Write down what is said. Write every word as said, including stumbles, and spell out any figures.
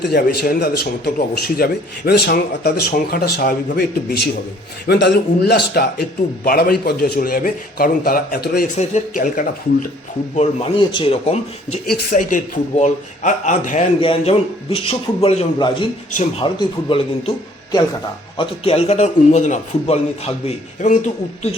যাবে, সেখানে তাদের সমর্থকরা অবশ্যই যাবে এবং তাদের সংখ্যাটা স্বাভাবিকভাবে একটু বেশি হবে এবং তাদের উল্লাসটা একটু বাড়াবাড়ি পর্যায়ে চলে যাবে, কারণ তারা এতটাই এক্সাইটেড। ক্যালকাটা ফুল ফুটবল মানেই হচ্ছে এরকম যে এক্সাইটেড ফুটবল। আর আর ধ্যান জ্ঞান, যেমন বিশ্ব ফুটবলে যেমন ব্রাজিল, সেম ভারতীয় ফুটবলে কিন্তু ক্যালকাটা। অর্থাৎ ক্যালকাটার উন্মাদনা ফুটবল নিয়ে থাকবেই এবং একটু উত্তেজিত।